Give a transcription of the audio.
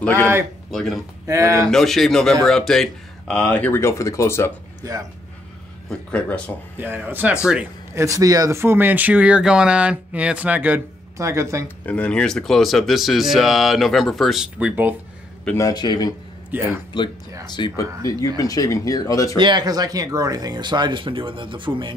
Look at him. Look at him. Yeah. Look at him. No Shave November update. Here we go for the close-up. Yeah. With Craig Russell. Yeah, I know. It's not pretty. It's the Fu Manchu here going on. Yeah, it's not good. It's not a good thing. And then here's the close-up. This is November 1st. We've both been not shaving. Yeah. And look, see, but you've been shaving here. Oh, that's right. Yeah, because I can't grow anything here, so I've just been doing the Fu